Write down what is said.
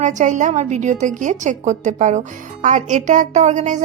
চাইলে আমার ভিডিওতে গিয়ে চেক করতে পারো। আর এটা একটা অর্গানাইজার।